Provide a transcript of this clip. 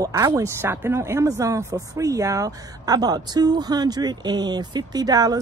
I went shopping on Amazon for free, y'all. I bought $250.